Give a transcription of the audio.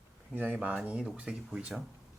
굉장히 많이 녹색이 보이죠?